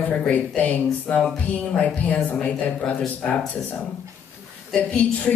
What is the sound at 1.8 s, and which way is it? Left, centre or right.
Speech, left.